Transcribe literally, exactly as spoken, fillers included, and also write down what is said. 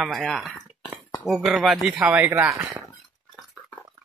लामाया उग्रबादि थाबायग्रा।